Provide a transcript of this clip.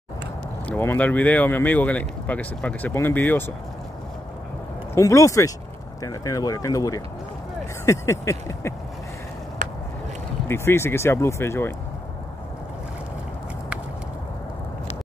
Le voy a mandar el video a mi amigo para que se ponga envidioso. Un bluefish. Atende, atende, Boria, atende, Boria. Difícil que sea bluefish hoy.